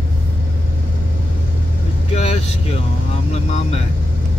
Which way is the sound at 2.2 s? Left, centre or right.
Left.